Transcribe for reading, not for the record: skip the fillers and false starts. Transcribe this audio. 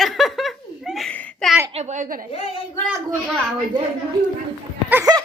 তাই এই করে। এই করে।